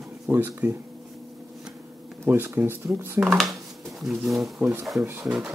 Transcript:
Польской инструкции. Видимо, польское все это.